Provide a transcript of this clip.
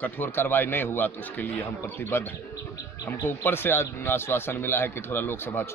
कठोर कार्रवाई नहीं हुआ तो उसके लिए हम प्रतिबद्ध हैं। हमको ऊपर से आज आश्वासन मिला है कि थोड़ा लोकसभा।